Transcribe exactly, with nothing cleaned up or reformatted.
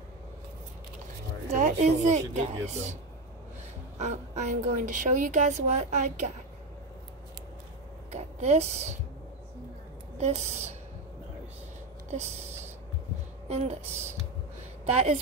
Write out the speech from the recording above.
All right, here, let's show them That is it, what you did get, guys. though. Uh, I'm going to show you guys what I got. Got this, this, Nice. this, and this. That is.